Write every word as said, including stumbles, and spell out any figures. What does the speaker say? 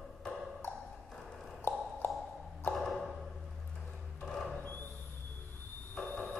(no speech)